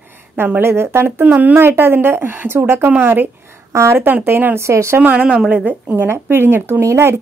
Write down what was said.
നമ്മളിത് തണുത്ത് നന്നായിട്ട് അതിന്റെ ചൂടൊക്കെ മാറി ആറി തണുത്തതിന് ശേഷമാണ് നമ്മളിത് ഇങ്ങനെ പിഴിഞ്ഞെടുത്ത് തുണിയിൽ.